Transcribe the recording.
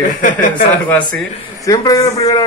Es algo así. Siempre hay una primera.